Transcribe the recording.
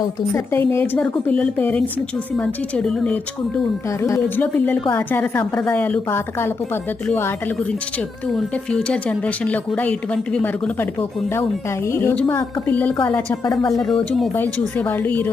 అవుతుంది. Certain age వరకు పిల్లలు పేరెంట్స్ ను చూసి మంచి చెడులు నేర్చుకుంటూ ఉంటారు. ఏజ్ లో పిల్లలకు ఆచార సంప్రదాయాలు, పాతకాలపు పద్ధతులు, ఆటల గురించి చెప్తూ ఉంటే ఫ్యూచర్ జనరేషన్ లో కూడా ఇటువంటివి మరుగున పడిపోకుండా ఉంటాయి. ఈ రోజు మా అక్క పిల్లలకు అలా చెప్పడం వల్ల రోజు మొబైల్ చూసేవాళ్ళు ఈ